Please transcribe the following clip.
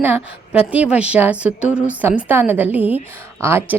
ಪ್ರತಿ ವರ್ಷ ಸುತ್ತೂರು ಸಂಸ್ಥಾನದಲ್ಲಿ.